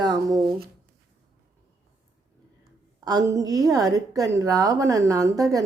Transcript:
அங்கி அருக்கன் ராவணன் அந்தகன்.